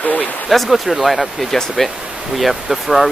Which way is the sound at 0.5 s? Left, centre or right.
Centre.